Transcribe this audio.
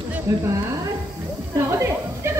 10발. 자, 어디? 시작!